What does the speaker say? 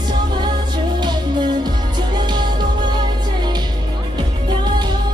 마주하는 투명하고 말지.